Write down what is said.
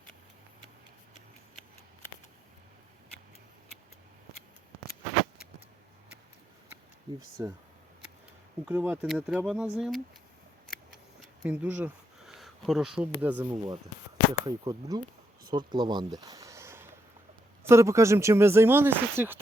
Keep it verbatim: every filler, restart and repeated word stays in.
І все. Укривати не треба на зиму. Він дуже хорошо буде зимувати. Це Хайкот Блю, сорт лаванди. Зараз покажемо, чим ми займалися цих.